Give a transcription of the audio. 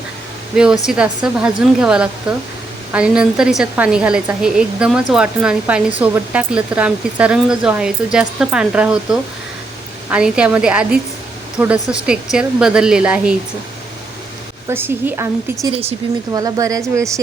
व्यवस्थित असं भाजून घ्यावं लागतं आणि नंतर ह्याच्यात पाणी घालायचं आहे. एकदमच वाटण आणि पाणी सोबत टाकलं तर आमटीचा रंग जो आहे तो जास्त पांढरा होतो आणि त्यामध्ये आधीच थोडंसं स्टेक्चर बदललेलं आहे हिचं. तशी ही आमटीची रेसिपी मी तुम्हाला बऱ्याच वेळेस.